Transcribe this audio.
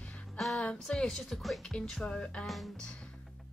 So yeah, it's just a quick intro and.